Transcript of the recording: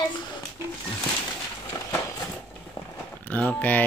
Okay.